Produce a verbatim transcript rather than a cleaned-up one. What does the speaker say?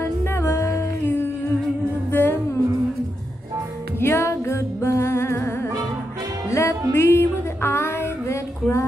Never use them. Your goodbye left me with an eye that cries.